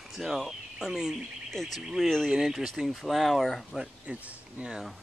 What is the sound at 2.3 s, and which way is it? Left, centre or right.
Speech, centre.